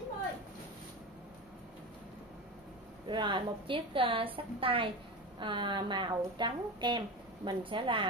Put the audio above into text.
Rồi một chiếc xách tay màu trắng kem, mình sẽ là.